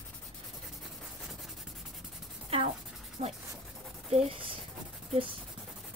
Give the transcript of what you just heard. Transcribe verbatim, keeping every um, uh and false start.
out like this. Just.